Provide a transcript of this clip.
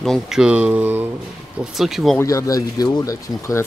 Donc, pour ceux qui vont regarder la vidéo, là, qui ne me connaissent